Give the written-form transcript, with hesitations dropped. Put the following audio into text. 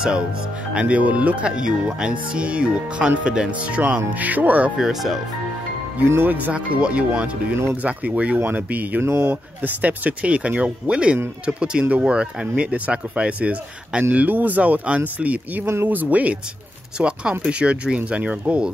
And they will look at you and see you confident, strong, sure of yourself. You know exactly what you want to do. You know exactly where you want to be. You know the steps to take, and you're willing to put in the work and make the sacrifices and lose out on sleep, even lose weight to accomplish your dreams and your goals.